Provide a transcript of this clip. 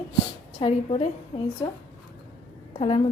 ছাড়িয়ে পরে এই যে থালার মধ্যে।